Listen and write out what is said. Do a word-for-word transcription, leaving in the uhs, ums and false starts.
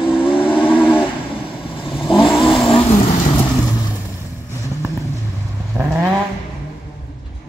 (no speech)